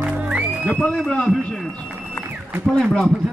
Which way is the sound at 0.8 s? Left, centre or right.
Centre.